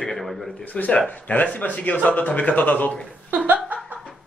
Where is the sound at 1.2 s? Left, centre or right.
Left.